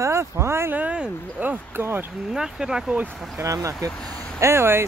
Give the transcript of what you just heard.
Island. Oh God, I'm knackered like always. Fucking I'm knackered. Anyway,